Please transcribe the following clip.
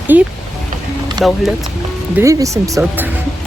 І догляд 2800.